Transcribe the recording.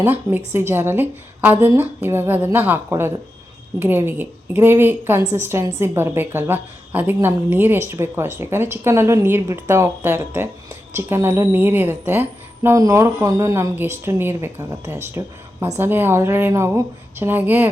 Mixie ಜಾರಲ್ಲಿ ಅದನ್ನು ಇವಾಗ ಅದನ್ನು ಹಾಕ್ಕೊಳ್ಳೋದು ಗ್ರೇವಿಗೆ. ಗ್ರೇವಿ ಕನ್ಸಿಸ್ಟೆನ್ಸಿ ಬರಬೇಕಲ್ವ, ಅದಕ್ಕೆ ನಮ್ಗೆ ನೀರು ಎಷ್ಟು ಬೇಕೋ ಅಷ್ಟು. ಯಾಕಂದರೆ ಚಿಕನಲ್ಲೂ ನೀರು ಬಿಡ್ತಾ ಹೋಗ್ತಾ ಇರುತ್ತೆ, ಚಿಕನಲ್ಲೂ ನೀರಿರುತ್ತೆ. ನಾವು ನೋಡಿಕೊಂಡು ನಮ್ಗೆ ಎಷ್ಟು ನೀರು ಬೇಕಾಗುತ್ತೆ ಅಷ್ಟು. ಮಸಾಲೆ ಆಲ್ರೆಡಿ ನಾವು ಚೆನ್ನಾಗೇ.